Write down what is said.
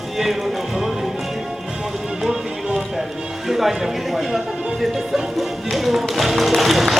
Всієї роти охорони військовослужбовців і волонтерів. Вітання приймайте. Нічого.